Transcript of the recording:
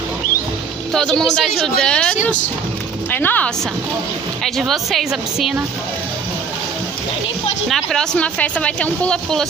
Todo mundo ajudando. É nossa. É de vocês a piscina. Na próxima festa vai ter um pula-pula.